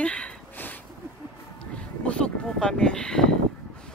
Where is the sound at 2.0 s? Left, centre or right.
Centre.